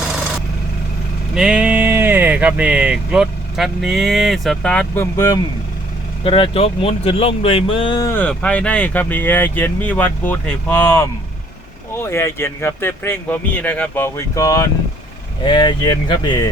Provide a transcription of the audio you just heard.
นี่ครับนี่รถคันนี้สตาร์ทบึ้มบึ้ม กระจกหมุนขึ้นลงด้วยมือ ภายในครับนี่แอร์เย็นมีวัดบูธให้พร้อม โอ้แอร์เย็นครับแต่เพลงบ่มีนะครับ บอกไว้ก่อน แอร์เย็นครับนี่